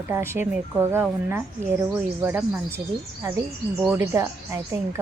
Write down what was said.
Potassium ఎక్కువగా ఉన్న ఎరువు ఇవ్వడం మంచిది. అది బూడిద అయితే ఇంకా.